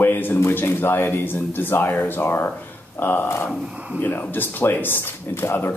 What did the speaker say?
Ways in which anxieties and desires are, displaced into other.